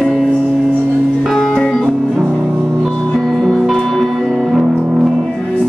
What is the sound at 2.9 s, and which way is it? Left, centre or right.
Music, centre.